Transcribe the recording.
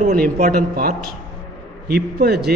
One important part. இப்போ.